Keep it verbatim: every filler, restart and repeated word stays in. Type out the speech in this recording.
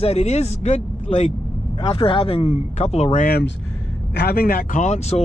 That it is good, like after having a couple of Rams, having that console.